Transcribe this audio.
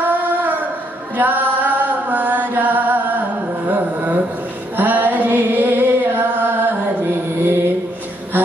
Rama Rama, Hare Hare.